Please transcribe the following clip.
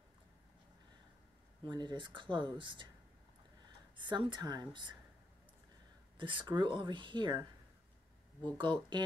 When it is closed, sometimes the screw over here will go in.